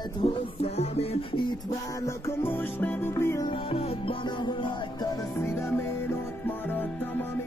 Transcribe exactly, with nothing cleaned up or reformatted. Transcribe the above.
Hozzám, én itt várlak a most nevű pillanatban, ahol hagytad a szívem, én ott maradtam, amíg.